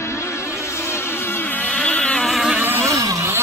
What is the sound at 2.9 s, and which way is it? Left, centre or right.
Vehicle, right.